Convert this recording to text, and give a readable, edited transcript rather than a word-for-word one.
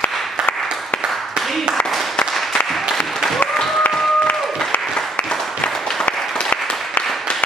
Peace.